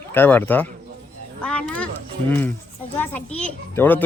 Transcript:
काय वाढता? पानं सजवासाठी. तेवढं.